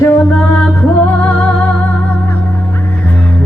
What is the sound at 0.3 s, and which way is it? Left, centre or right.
Music, centre.